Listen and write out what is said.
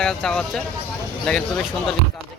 টাকা চাওয়া হচ্ছে। দেখেন খুবই সুন্দর কিন্তু।